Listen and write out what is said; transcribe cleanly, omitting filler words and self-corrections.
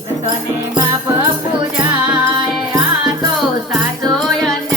તને બાપ પૂજાય, આ તો સાચો.